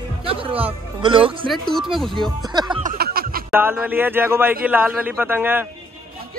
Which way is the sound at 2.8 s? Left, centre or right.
Right.